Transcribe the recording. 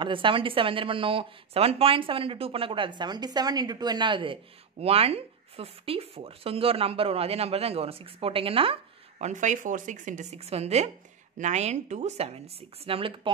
அடுத்து 77 என்ன பண்ணணும்? 7.7 இன்ட்டு 2 பண்ணக்கூடாது. 77 இன்ட்டு 2 என்ன ஆகுது? 154. ஸோ இங்கே ஒரு நம்பர் வரும், அதே நம்பர் தான் இங்கே வரும். 6 போட்டிங்கன்னா 1546 இன்ட்டு 6 வந்து 9276. நம்மளுக்கு.